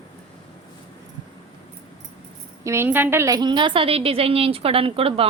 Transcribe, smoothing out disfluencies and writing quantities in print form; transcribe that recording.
ఇవేంటంటే లెహెంగాస్ అది డిజైన్ చేయించుకోవడానికి కూడా.